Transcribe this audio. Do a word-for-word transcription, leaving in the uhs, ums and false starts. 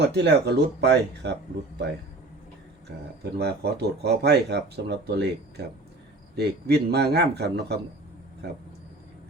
วดที่แล้วก็หลุดไปครับหลุดไป ครับเพิ่นว่าขอโทษขออภัยครับสำหรับตัวเลขครับ เลขวิ่นมางามครับเนาะครับครับ